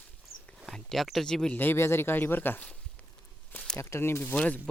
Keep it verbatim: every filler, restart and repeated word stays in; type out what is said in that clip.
आणि ट्रॅक्टरची बी लई बेजारी काढली बरं का. ट्रॅक्टरने बी बळच.